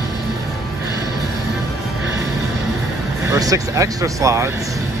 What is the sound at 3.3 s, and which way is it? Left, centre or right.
Speech, centre.